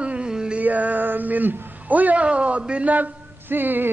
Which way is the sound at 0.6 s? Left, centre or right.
Right.